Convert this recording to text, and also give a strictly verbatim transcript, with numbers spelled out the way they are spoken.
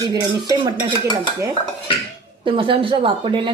Biryani same मटणासारखी लागते. तर मसाला मसाला वापरलेला.